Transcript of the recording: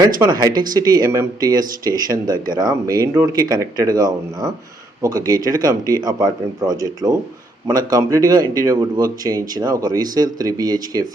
Friends, మన hitech city MMTS station దగ్గర main రోడ్కి కనెక్టెడ్గా ఉన్న ఒక gated community apartment ప్రాజెక్ట్లో మన కంప్లీట్గా interior wood work చేయించిన ఒక రీసేల్ 3 BHK.